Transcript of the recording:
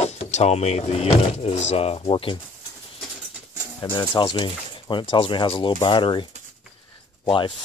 Tell me the unit is working. And then it tells me, when it tells me it has a low battery life.